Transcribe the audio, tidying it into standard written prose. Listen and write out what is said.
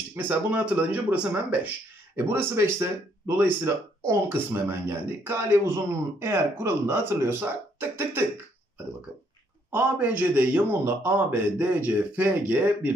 Mesela bunu hatırlayınca burası hemen 5. Burası 5 ise dolayısıyla 10 kısmı hemen geldi. KL uzunluğunun eğer kuralını hatırlıyorsak tık tık tık. Hadi bakalım. ABCD yamuğunda A, B, D, C, F, G bir